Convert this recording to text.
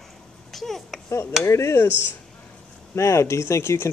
Pink. Oh, there it is. Now, do you think you can